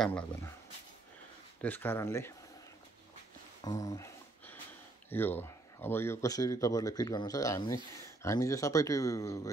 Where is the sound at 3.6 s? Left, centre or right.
Centre.